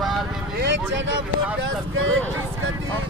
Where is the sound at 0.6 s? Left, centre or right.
Right.